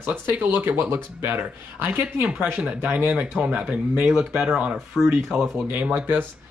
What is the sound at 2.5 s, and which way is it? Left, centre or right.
Speech, right.